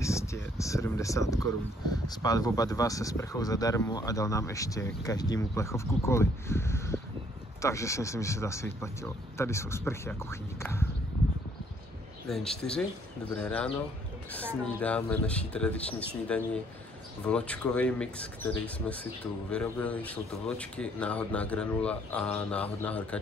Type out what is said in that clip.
270 korun. Spát oba dva se sprchou zadarmo a dal nám ještě každému plechovku koly. Takže si myslím, že se to asi vyplatilo. Tady jsou sprchy a kuchyňka. Den 4, dobré ráno. Snídáme naší tradiční snídani vločkový mix, který jsme si tu vyrobili. Jsou to vločky, náhodná granula a náhodná horká.